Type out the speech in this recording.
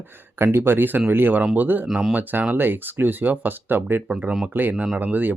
கண்டிப்பாக ரீசன் வெளியே வரும்போது நம்ம சேனலில் எக்ஸ்க்ளூசிவாக ஃபஸ்ட்டு அப்டேட் பண்ணுற மக்களே, என்ன நடந்தது.